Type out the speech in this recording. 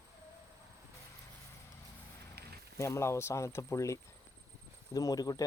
ഇനി നമ്മൾ അവസാനത്തെ പുള്ളി, ഇത് മുരുക്കുട്ടി.